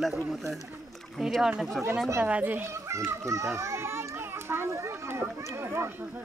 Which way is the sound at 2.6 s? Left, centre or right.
Right.